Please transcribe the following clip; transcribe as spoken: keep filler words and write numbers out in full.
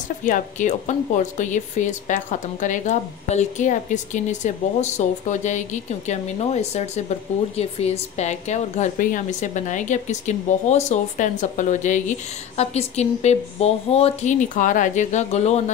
सिर्फ ये आपके ओपन पोर्स को ये फेस पैक ख़त्म करेगा, बल्कि आपकी स्किन इससे बहुत सॉफ्ट हो जाएगी, क्योंकि अमीनो एसिड से भरपूर ये फेस पैक है और घर पे ही हम इसे बनाएंगे। आपकी स्किन बहुत soft and supple हो जाएगी, आपकी स्किन पे बहुत ही निखार आ जाएगा, ग्लो होना।